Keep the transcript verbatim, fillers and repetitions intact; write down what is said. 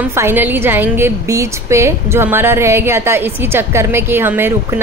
हम फाइनली जाएंगे बीच पे, जो हमारा रह गया था इसी चक्कर में कि हमें रुकना।